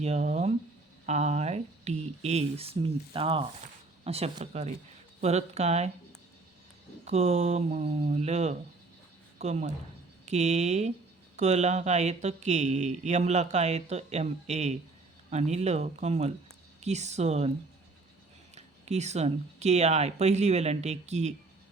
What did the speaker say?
MITA, Smita. अशा प्रकारे. परत काय? कमल, कमल. के, कला काय येतं? के. यमला काय येतं? MA आणि ल, कमल. किसन, किसन, KI, पहिली वेलांटी की.